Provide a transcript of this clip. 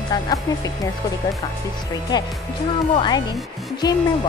अपने फिटनेस को लेकर काफ़ी स्ट्रिक्ट है, जहां वो आए दिन जिम में।